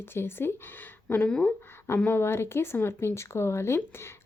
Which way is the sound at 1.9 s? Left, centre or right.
Left.